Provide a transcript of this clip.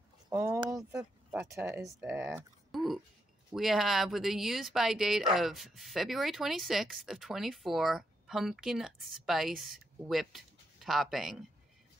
All the butter is there. Ooh, we have, with a use by date of February 26th of 24, pumpkin spice whipped topping.